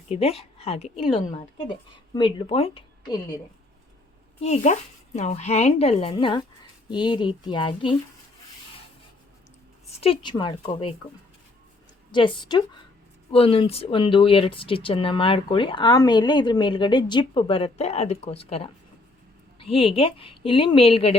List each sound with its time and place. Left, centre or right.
0.1 s speech: left
4.4 s speech: left
10.0 s speech: centre
12.1 s a woman's voice: centre